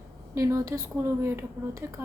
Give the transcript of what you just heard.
నేనైతే స్కూల్ పోయేటప్పుడు అయితే.